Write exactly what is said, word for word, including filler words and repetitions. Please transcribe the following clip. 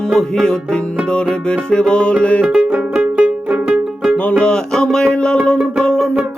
মহিউদ্দিন দরবেশে বলে, মৌলা আমায় লালন পালন।